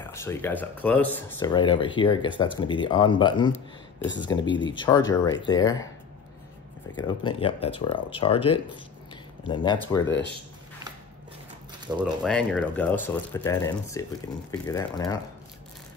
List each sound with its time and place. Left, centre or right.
0.1 s speech: centre
7.0 s speech: centre
8.7 s a sound: centre
10.0 s speech: left
12.2 s speech: centre